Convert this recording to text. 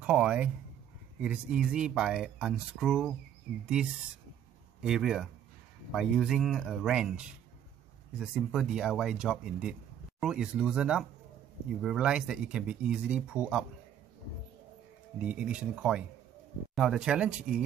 Coil, it is easy by unscrew this area by using a wrench. It's a simple DIY job indeed. Screw is loosened up, you realize that it can be easily pulled up the ignition coil. Now the challenge